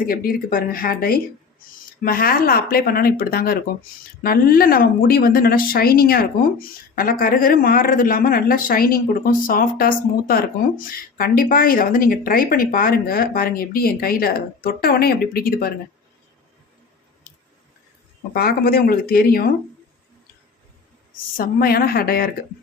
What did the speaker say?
எப்படி இருக்குது பாருங்கள் ஹேர் டை. நம்ம ஹேரில் அப்ளை பண்ணாலும் இப்படி தாங்க இருக்கும். நல்லா நம்ம முடி வந்து நல்லா ஷைனிங்காக இருக்கும். நல்லா கருகரு மாறுறது இல்லாமல் நல்லா ஷைனிங் கொடுக்கும். சாஃப்டாக ஸ்மூத்தாக இருக்கும். கண்டிப்பாக இதை வந்து நீங்கள் ட்ரை பண்ணி பாருங்கள். பாருங்கள் எப்படி என் கையில் தொட்ட உடனே எப்படி பிடிக்குது பாருங்கள். பார்க்கும்போதே உங்களுக்கு தெரியும், செம்மையான ஹேர் டையாக இருக்குது.